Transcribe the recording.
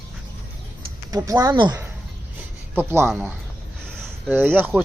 По плану. Я хочу.